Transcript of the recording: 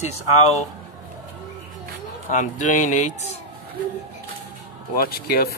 This is how I'm doing it. Watch carefully.